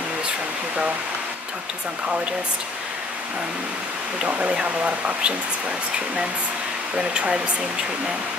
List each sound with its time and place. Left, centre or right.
4.3 s speech: right
7.0 s speech: right